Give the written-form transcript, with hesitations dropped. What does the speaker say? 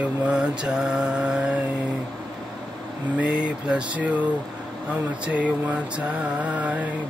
One time. Me plus you, I'ma tell you one time.